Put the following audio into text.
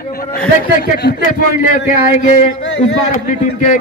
देखते हैं क्या कितने पॉइंट लेके आएंगे इस बार अपनी टीम के।